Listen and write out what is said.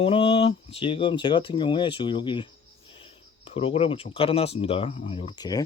경우는 지금 제 같은 경우에 지금 여기 프로그램을 좀 깔아 놨습니다. 이렇게.